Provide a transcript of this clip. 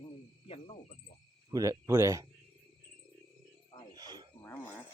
เปลี่ยนเล่ากันบ่ ผู้ใด ผู้ใด ไอ้หมาหมา